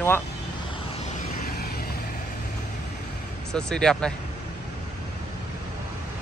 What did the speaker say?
Đúng không ạ? Sơn xi đẹp này.